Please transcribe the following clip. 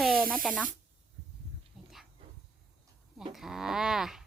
นะจ๊ะเนาะ นี่จ้ะ นะคะ